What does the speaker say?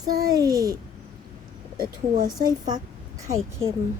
ไส้ ถั่วไส้ฟักไข่เค็ม